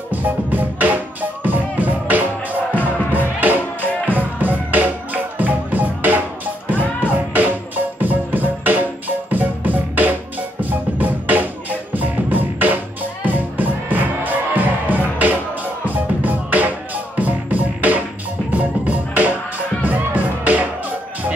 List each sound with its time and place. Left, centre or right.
0.1 s music: right